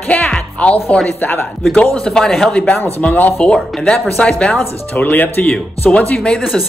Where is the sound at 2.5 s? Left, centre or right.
Centre.